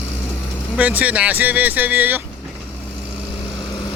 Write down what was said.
มันเป็นเสียหนาเสียเวเสียเวอยู่